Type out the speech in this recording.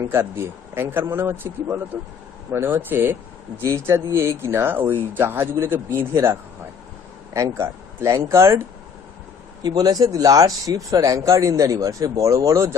Anchor দিয়ে। Anchor মানে হচ্ছে কি বলতো? মানে হচ্ছে যেটা দিয়ে কিনা ওই জাহাজগুলোকে বেঁধে রাখা হয়, অ্যাঙ্কার। অ্যাঙ্কার্ড কি বলেছে? The large ships are anchored in the river. সে বড় বড়।